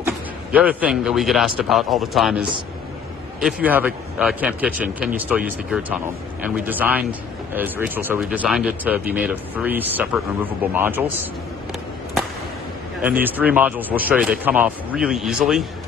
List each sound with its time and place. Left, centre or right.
0.0 s speech: centre
13.0 s speech: centre